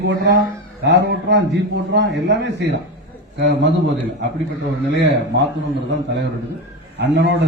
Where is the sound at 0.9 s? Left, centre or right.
Right.